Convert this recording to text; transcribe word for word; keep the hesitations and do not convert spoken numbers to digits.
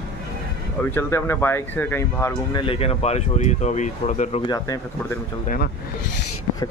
अभी चलते हैं अपने बाइक से कहीं बाहर घूमने, लेकिन अब बारिश हो रही है तो अभी थोड़ा देर रुक जाते हैं, फिर थोड़ी देर में चलते हैं ना। फिर।